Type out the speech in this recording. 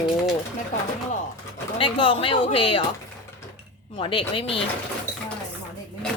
แม่กองไม่หลอก แม่กองไม่โอเคเหรอ หมอเด็กไม่มี ใช่หมอเด็กไม่มี